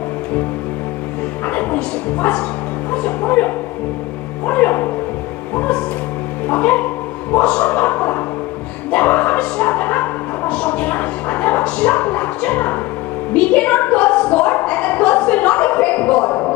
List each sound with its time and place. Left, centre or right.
1.5 s speech: left
6.5 s speech: left
7.3 s speech: centre
8.9 s bow-wow: left
10.5 s a sound: centre